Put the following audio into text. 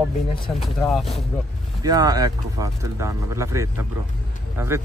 Nel senso trap, bro. Ecco fatto il danno per la fretta, bro. La fretta.